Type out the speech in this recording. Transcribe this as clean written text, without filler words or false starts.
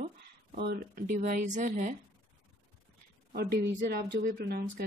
और डिवाइजर है और डिवीजर, आप जो भी प्रोनाउंस।